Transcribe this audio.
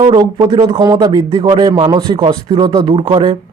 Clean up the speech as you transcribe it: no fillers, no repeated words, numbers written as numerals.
রোগ প্রতিরোধ ক্ষমতা বৃদ্ধি করে, মানসিক অস্থিরতা দূর করে।